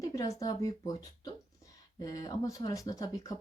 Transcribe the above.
Biraz daha büyük boy tuttum. Ama sonrasında tabii